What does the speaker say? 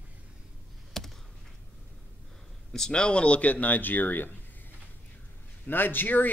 And so now I want to look at Nigeria. Nigeria.